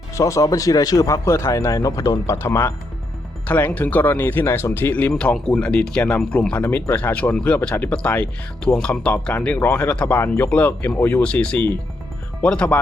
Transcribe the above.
สสบัญชีรายชื่อพรรคเพื่อไทยนายนพดลปัทมะ แถลงถึงกรณีที่นายสนธิลิ้มทองกุลอดีตแกนนำกลุ่มพันธมิตรประชาชนเพื่อประชาธิปไตยทวงคำตอบการเรียกร้องให้รัฐบาลยกเลิก MOU 44 ว่ารัฐบาล